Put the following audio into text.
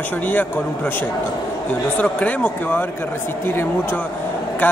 Mayoría con un proyecto. Digo, nosotros creemos que va a haber que resistir en mucho.